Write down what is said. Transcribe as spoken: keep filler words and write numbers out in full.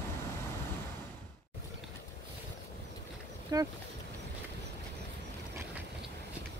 No.